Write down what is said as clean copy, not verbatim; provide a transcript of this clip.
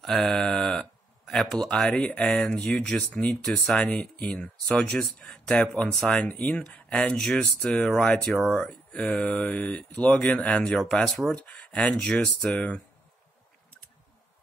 Apple ID and you just need to sign in. So just tap on sign in and just write your login and your password and just.